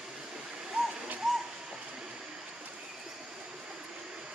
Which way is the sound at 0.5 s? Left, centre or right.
Right.